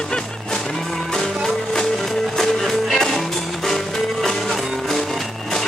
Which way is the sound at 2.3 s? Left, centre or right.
Centre.